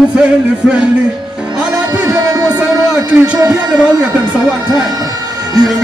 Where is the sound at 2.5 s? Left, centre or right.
Centre.